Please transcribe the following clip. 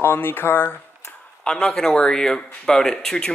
On the car. I'm not going to worry about it too